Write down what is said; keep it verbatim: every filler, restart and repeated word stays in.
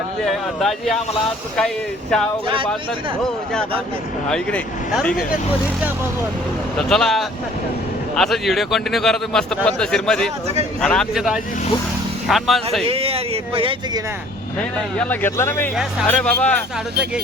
आलेली आहे. आणि दाजी आम्हाला आज काय चहा वगैरे पाजणार? हो, चहा पाजणार. हा, इकडे ठीक आहे. तर चला, असंच व्हिडिओ कंटिन्यू करा तुम्ही मस्त पद्धतशीर मध्ये. आणि आमचे दाजी खूप छान माणसं आहे. यायचं घे ना. नाही नाही याला घेतलं ना मी. अरे बाबा. साडूचं घे.